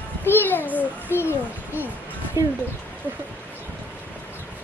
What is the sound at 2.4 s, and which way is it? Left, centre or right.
Speech, right.